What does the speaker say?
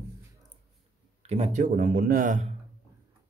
Cái mặt trước của nó muốn.